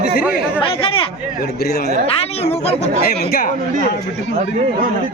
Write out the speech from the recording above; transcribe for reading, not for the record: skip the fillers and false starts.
ಏ ಮುದ್ಕ.